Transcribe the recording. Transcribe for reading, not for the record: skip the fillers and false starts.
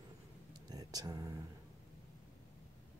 That time.